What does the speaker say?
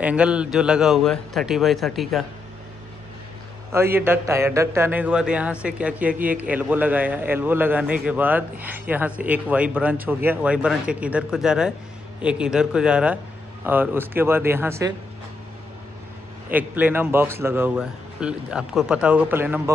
Angle जो लगा हुआ है 30 बाई 30 का। और ये डक्ट आया, डक्ट आने के बाद यहाँ से क्या किया कि एक एल्बो लगाया। एल्बो लगाने के बाद यहाँ से एक वाई ब्रांच हो गया। वाई ब्रांच एक इधर को जा रहा है, एक इधर को जा रहा है। और उसके बाद यहाँ से एक प्लेनम बॉक्स लगा हुआ है। आपको पता होगा प्लेनम बॉक्स।